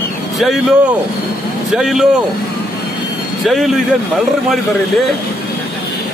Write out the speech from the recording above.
ಜೈಲು ಜೈಲು ಜೈಲು ಇದೇನು ಮರ್ಡರ್ ಮಾಡಿದ್ದಾರೆ ಇಲ್ಲಿ.